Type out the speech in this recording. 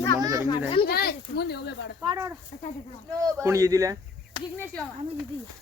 મોટું સેટિંગ નહીં થાય. કોણ જીતી લે? જિગ્નેશ. અમે જીતી.